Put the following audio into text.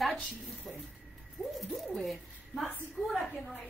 5. 2. Ma sicura che non hai